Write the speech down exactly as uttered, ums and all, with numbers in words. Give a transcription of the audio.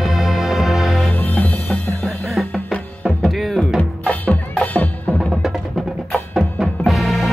Dude.